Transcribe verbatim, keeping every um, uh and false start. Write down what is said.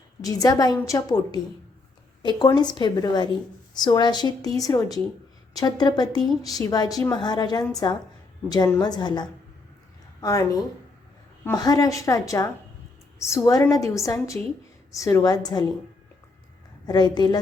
जिजाबाईंच्या पोटी एकोणीस फेब्रुवारी सोळाशे तीस रोजी छत्रपती शिवाजी महाराजांचा जन्म झाला आणि महाराष्ट्राच्या सुवर्ण दिवसांची सुरुवात झाली. रयतेला.